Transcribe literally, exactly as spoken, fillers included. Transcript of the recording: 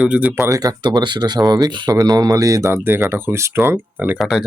কেউ যদি পারে কাটতে পারে সেটা স্বাভাবিক, তবে নর্মালি দাঁত দিয়ে কাটা খুব স্ট্রং, মানে কাটা।